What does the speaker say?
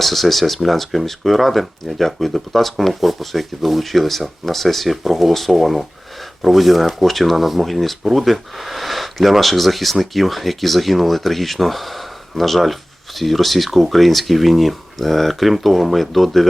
Сесія Смілянської міської ради. Я дякую депутатському корпусу, які долучилися. На сесії проголосовано про виділення коштів на надмогильні споруди для наших захисників, які загинули трагічно, на жаль, в цій російсько-українській війні. Крім того, ми до 9